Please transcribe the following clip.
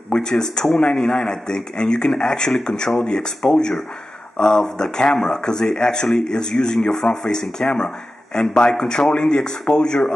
which is $2.99, I think, and you can actually control the exposure of the camera because it actually is using your front-facing camera. And by controlling the exposure